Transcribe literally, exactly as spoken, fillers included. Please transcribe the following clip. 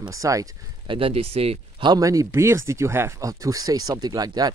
Aside, and then they say, "How many beers did you have?" Or to say something like that.